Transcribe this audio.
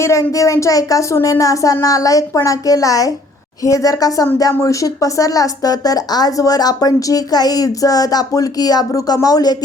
रणदिवेंच्या एका सुनेनं असा नालायकपणा केलाय, हे जर का समध्या मुळशीत पसरलं असतं तर आजवर आपण जी काही इज्जत, आपुलकी, आबरू कमावली.